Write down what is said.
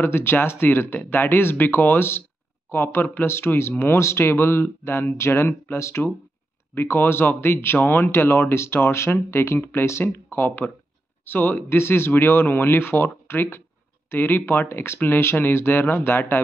ಜಾಸ್ತಿ ಇರುತ್ತೆ. That is because copper plus 2 is more stable than Zn plus 2 because of the Jahn Teller distortion taking place in copper. So this is video only for trick. Theory part explanation is there now, that I